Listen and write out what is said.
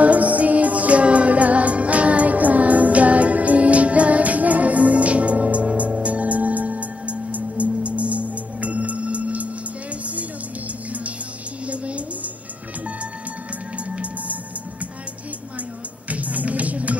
It's your love, I come back in darkness. Very sweet of you to come. In the way, I'll take my own. I should.